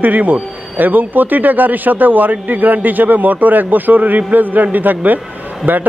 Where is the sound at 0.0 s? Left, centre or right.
Right.